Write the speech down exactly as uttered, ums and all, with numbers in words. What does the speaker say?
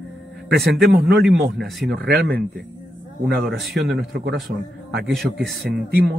Presentemos no limosna, sino realmente una adoración de nuestro corazón, aquello que sentimos.